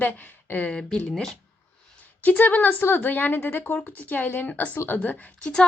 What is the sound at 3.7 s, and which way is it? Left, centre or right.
A woman's voice, left.